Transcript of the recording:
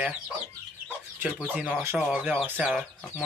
Cel puțin așa o aveau aseară. Acum.